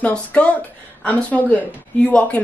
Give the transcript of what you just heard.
Smell skunk, I'ma smell good. You walk in